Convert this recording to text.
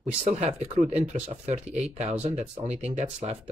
We still have accrued interest of 38,000. That's the only thing that's left.